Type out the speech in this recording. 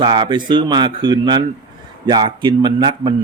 ส่าห์ไปซื้อมาคืนนั้น อยากกินมันนักมัน